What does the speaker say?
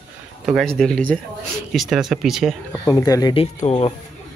तो गाइस देख लीजिए इस तरह से पीछे आपको मिलता है LED। तो।